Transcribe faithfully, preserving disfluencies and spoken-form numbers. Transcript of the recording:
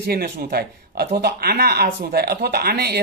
એને શું થાય, અથવા તો આના આ શું થાય, અથવા તો આને.